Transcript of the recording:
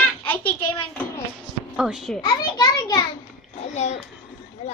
I see J Martinez. Oh shit. I got a gun. Hello.